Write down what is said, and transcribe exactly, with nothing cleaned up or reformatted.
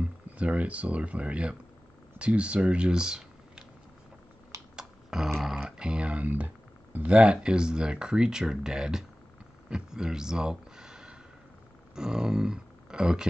Is that right? Solar Flare, yep. Two surges. Uh, and that is the creature dead. The result. Um, okay.